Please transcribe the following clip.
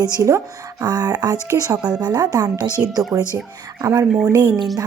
ছিল, আর আজকে সকালবেলা ধানটা সিদ্ধ করেছে। আমার মনেই নেই।